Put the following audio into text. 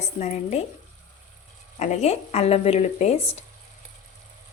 వేస్తున్నానండి. అలాగే అల్లం వెల్లుల్లి పేస్ట్.